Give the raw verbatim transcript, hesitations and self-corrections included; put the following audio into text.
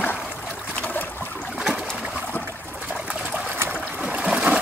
(no speech)